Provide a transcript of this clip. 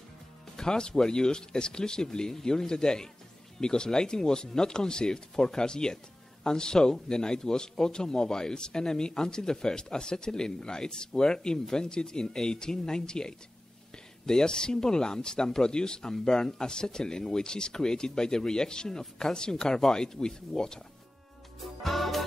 Cars were used exclusively during the day, because lighting was not conceived for cars yet, and so the night was automobiles' enemy until the first acetylene lights were invented in 1898. They are simple lamps that produce and burn acetylene, which is created by the reaction of calcium carbide with water.